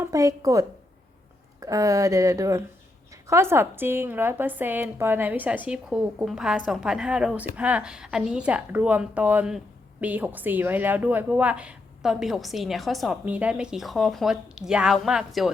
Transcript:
ไปกด เดี๋ยวดู ข้อสอบจริง 100%ปในวิชาชีพครูกุมภา2565 อันนี้จะรวมตอนปี 64 ไว้แล้วด้วย เพราะว่าตอนปี 64 เนี่ย ข้อสอบมีได้ไม่กี่ข้อ เพราะว่ายาวมากโจทย์